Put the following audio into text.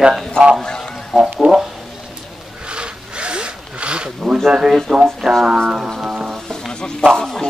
4A en course. Vous avez donc un parcours.